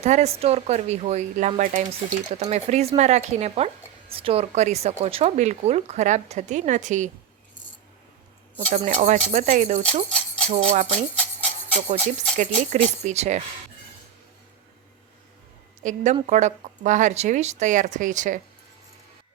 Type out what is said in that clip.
વધારે સ્ટોર કરવી હોય લાંબા ટાઈમ સુધી, તો તમે ફ્રીઝમાં રાખીને પણ સ્ટોર કરી શકો છો, બિલકુલ ખરાબ થતી નથી. હું તમને અવાજ બતાવી દઉં છું. જો, આપણી ચોકો ચિપ્સ કેટલી ક્રિસ્પી છે, એકદમ કડક બહાર જેવી જ તૈયાર થઈ છે.